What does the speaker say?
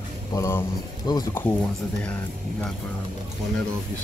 But what was the cool ones that they had? You guys probably remember. Cornetto, if you